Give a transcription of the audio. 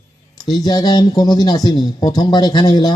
এই জায়গায় আমি কোনোদিন আসিনি, প্রথমবার এখানে এলাম।